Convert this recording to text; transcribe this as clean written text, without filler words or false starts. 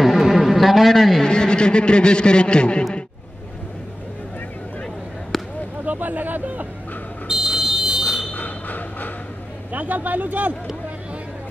ସମୟ ନାହିଁ, ଭିତରକୁ ପ୍ରବେଶ କରନ୍ତୁ। चल चल पाइलू चल।